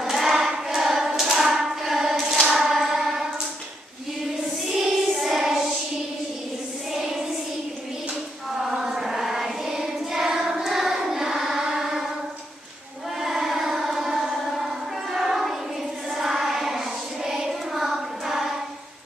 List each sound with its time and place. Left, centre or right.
0.0 s choir: centre
0.8 s hands: centre
2.1 s a sound: centre
4.8 s child singing: centre
6.9 s child singing: centre
8.6 s child singing: centre
10.7 s singing: centre
11.4 s music: centre
13.2 s a sound: centre
16.1 s child singing: centre